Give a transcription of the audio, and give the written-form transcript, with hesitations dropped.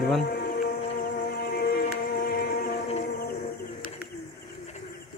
Teman.